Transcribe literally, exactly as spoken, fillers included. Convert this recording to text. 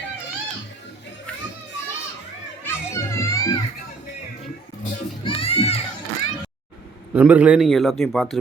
நண்பர்களே, நீங்கள் எல்லாத்தையும் பார்த்துட்டு.